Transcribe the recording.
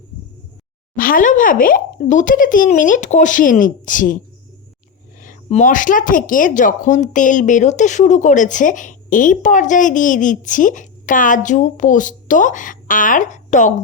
ভালোভাবে 2 থেকে 3 মিনিট কষিয়ে নিচ্ছি। মশলা থেকে যখন তেল বেরোতে শুরু করেছে, এই পর্যায়ে দিয়ে দিচ্ছি কাজু, পোস্ত আর টক।